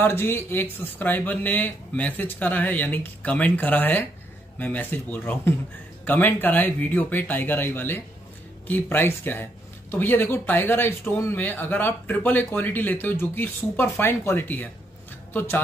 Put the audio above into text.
जी एक सब्सक्राइबर ने मैसेज करा है, यानी कि कमेंट करा है, मैं मैसेज बोल रहा हूँ, कमेंट करा है वीडियो पे टाइगर आई वाले कि प्राइस क्या है। तो भैया देखो, टाइगर आई स्टोन में अगर आप AAA quality लेते हो जो कि super fine quality है तो